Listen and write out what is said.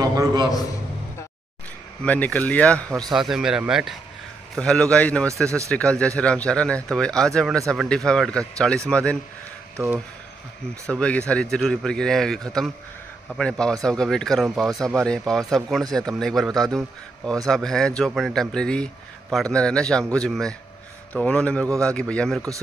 मैं निकल लिया और साथ में मेरा मैट। तो हेलो गाइस, नमस्ते, सत श्री अकाल, जय श्री राम शरण है। तो भाई आज है अपना 75 हार्ड का 40वां दिन। तो सुबह की सारी ज़रूरी प्रक्रियाएं ख़त्म। अपने पावा साहब का वेट कर रहा हूँ। पावा साहब आ रहे हैं। पावा साहब कौन से हैं तुमने एक बार बता दूँ। पावा साहब हैं जो अपने टेम्प्रेरी पार्टनर है ना शाम को जिम में। तो उन्होंने मेरे को कहा कि भैया मेरे को।